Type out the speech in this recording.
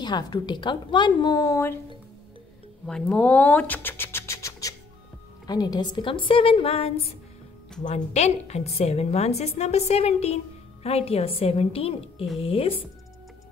We have to take out one more. One more. And it has become 7 ones. 110 and 7 ones is number 17. Right here, 17 is